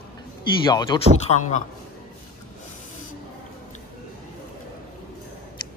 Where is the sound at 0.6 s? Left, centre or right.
Centre.